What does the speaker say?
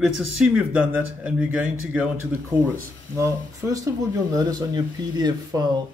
Let's assume you've done that and we're going to go onto the chorus. Now, first of all, you'll notice on your PDF file